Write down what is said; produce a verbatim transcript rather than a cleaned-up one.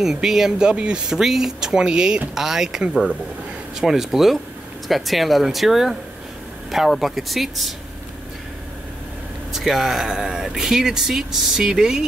B M W three twenty-eight i convertible. This one is blue. It's got tan leather interior, power bucket seats. It's got heated seats, C D.